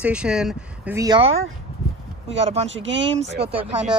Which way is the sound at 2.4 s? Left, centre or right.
Right.